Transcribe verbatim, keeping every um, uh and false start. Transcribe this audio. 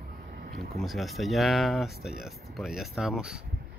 Miren cómo se va hasta allá, hasta allá, hasta por allá estamos.